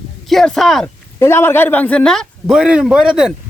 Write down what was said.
কি আর স্যার, এই যে আমার গাড়ি ভাঙছেন না, বইরে বইরে দেন।